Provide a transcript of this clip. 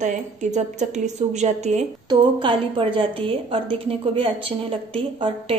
है कि जब चकली सूख जाती है तो काली पड़ जाती है और दिखने को भी अच्छी नहीं लगती और।